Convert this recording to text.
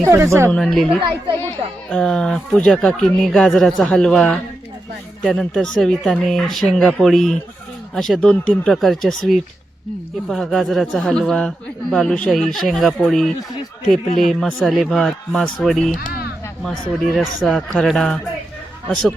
पण बनवून आणलेली. पूजा काकींनी गाजराचा हलवा, त्यानंतर सविताने शेंगापोळी, अशा दोन तीन प्रकारच्या स्वीट. हे पहा, गाजराचा हलवा, बालुशाही, शेंगापोळी, थेपले, मसाले भात, मासवडी, मासवडी रस्सा, खरडा असं.